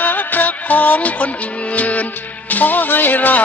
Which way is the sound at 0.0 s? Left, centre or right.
Left.